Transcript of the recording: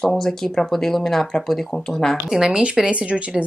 Tons aqui pra poder iluminar, pra poder contornar. Assim, na minha experiência de utilizar